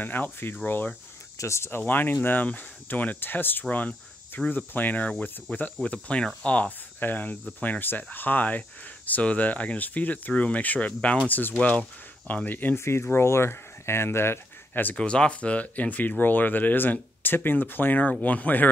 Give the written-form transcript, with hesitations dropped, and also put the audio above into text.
An outfeed roller, just aligning them, doing a test run through the planer with the planer off and the planer set high so that I can just feed it through, make sure it balances well on the infeed roller, and that as it goes off the infeed roller that it isn't tipping the planer one way or